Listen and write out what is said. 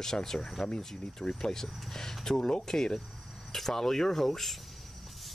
Sensor. That means you need to replace it. To locate it, follow your hose.